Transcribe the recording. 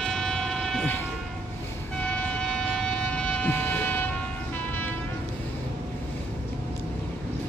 (no speech)